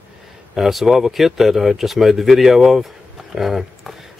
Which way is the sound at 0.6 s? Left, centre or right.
Centre.